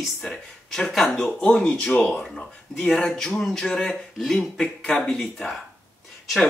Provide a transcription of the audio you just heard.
Cercando ogni giorno di raggiungere l'impeccabilità. C'è